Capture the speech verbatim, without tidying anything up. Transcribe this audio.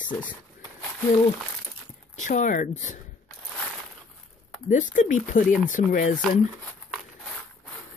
Little chards. This could be put in some resin.